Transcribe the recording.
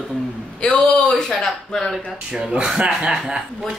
तुम। यो shut up, लड़का। चलो। बहुत।